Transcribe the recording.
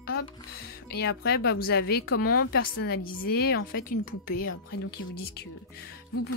Hop. Et après, bah, vous avez comment personnaliser en fait une poupée. Après, donc ils vous disent que vous pouvez.